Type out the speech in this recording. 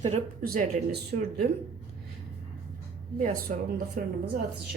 Üzerlerine sürdüm. Biraz sonra onu da fırınımıza atacağım.